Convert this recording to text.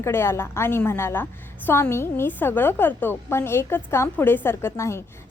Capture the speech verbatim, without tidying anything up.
आला आणि म्हणाला, "स्वामी, मी सगळं करतो, पण एकच काम पुढे सरकत नाही.